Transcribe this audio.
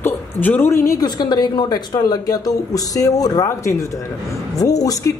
तो ज़रूरी नहीं कि उसके अंदर एक नोट एक्स्ट्रा लग गया तो उससे वो राग चेंज हो जाएगा, वो उसकी।